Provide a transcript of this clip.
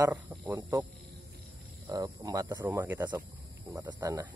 Untuk pembatas rumah kita sob, pembatas tanah.